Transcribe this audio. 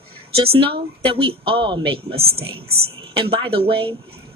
Just know that we all make mistakes. And by the way,